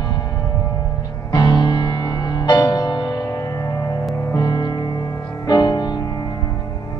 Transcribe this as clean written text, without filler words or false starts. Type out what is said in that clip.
(no speech)